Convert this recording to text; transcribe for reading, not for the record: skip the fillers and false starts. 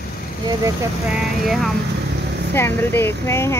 ये देखें फ्रेंड, ये हम सैंडल देख रहे हैं।